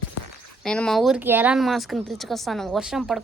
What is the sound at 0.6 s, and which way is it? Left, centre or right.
Speech, centre.